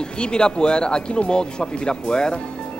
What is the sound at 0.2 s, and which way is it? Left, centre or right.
Speech, left.